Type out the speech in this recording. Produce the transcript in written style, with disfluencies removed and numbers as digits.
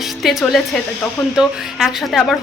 আসতে চলেছে, তখন তো একসাথে আবার।